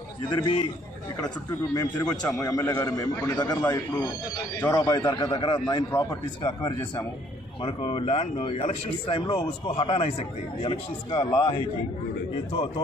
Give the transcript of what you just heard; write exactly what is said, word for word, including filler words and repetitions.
ఇద్దరు भी ఇక్కడ చుట్టూ మేము తిరిగి వచ్చాము ఎమ్మెల్యే గారు మేము కొన్ని దగ్గరలో ఇప్పుడు జోరాబాయి దర్గా దగ్గర నైన్ ప్రాపర్టీస్గా అక్వైర్ చేశాము. మనకు ల్యాండ్ ఎలక్షన్స్ టైంలో उसको हटा नहीं सकते, ఎలక్షన్స్ का లా है कि ये तो।